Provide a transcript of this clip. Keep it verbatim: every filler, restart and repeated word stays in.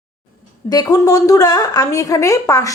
দেখুন বন্ধুরা, আমি এখানে পাঁচশো।